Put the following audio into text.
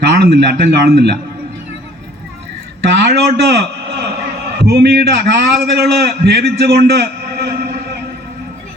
കാണുന്നില്ല, അറ്റം കാണുന്നില്ല. താഴോട്ട് ഭൂമിയുടെ അഗാധതകള് ഭേദിച്ചുകൊണ്ട്.